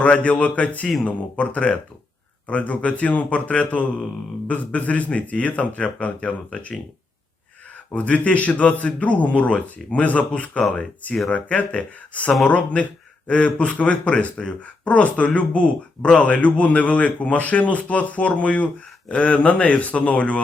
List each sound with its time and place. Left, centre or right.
0.0 s speech: left
7.9 s speech: left